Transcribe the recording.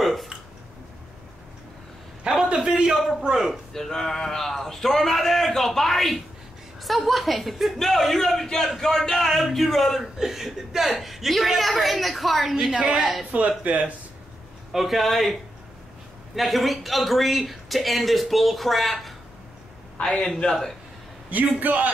Proof. How about the video for proof? There's a storm out there, go body. So what? No, you rather get out of the car and die, haven't you rather? Dad, you were never in the car and we know it. You can't flip this. Okay? Now, can we agree to end this bull crap? I end nothing. You got.